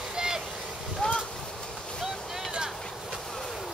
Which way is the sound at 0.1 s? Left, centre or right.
Right.